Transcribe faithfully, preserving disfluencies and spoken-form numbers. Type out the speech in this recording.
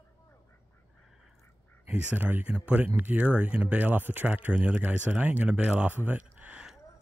He said, "Are you gonna put it in gear or are you gonna bail off the tractor?" And the other guy said, "I ain't gonna bail off of it."